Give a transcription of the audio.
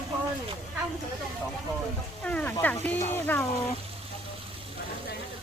หลังจากที่เรา